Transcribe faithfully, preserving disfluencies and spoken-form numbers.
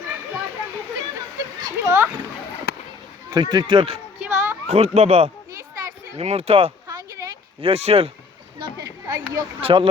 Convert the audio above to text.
Kim o? Tık tık tık. Kim o? Kurt baba. Ne istersin? Yumurta. Hangi renk? Yeşil. No, ay yok. Çatla.